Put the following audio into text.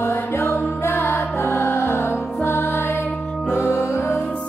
Đông đã tàn phai. Mừng.